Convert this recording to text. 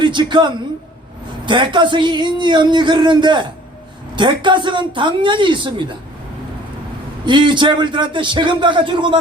지금 대가성이 있니 없니 그러는데 대가성은 당연히 있습니다. 이 재벌들한테 세금 깎아주는 것만.